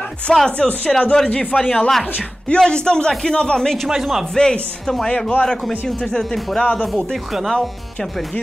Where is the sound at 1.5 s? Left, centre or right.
Centre.